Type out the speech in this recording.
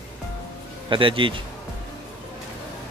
Cadê a Didi?